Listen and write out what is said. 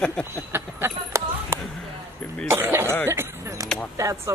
Give me the hug. That's